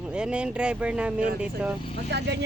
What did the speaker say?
Ayan na yung driver namin dito. Magkaganyan.